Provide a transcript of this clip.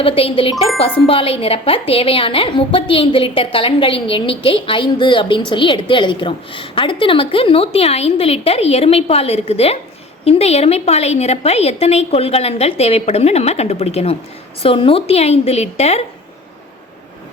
75 litre பசும்பாலை நிரப்ப தேவையான 35 litre கலன்களின் எண்ணிக்கை 5 அப்படின்னு சொல்லி எடுத்து எழுதிக்கிறோம். அடுத்து நமக்கு 105 லிட்டர் எருமைப்பால் இருக்குது. இந்த எருமைப்பாலை நிரப்ப எத்தனை கொள்கலன்கள் தேவைப்படும்னு நம்ம கண்டுபிடிக்கணும். So 105 litre.